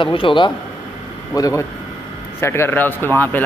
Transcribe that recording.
सब कुछ होगा। वो देखो सेट कर रहा है उसको वहाँ पे।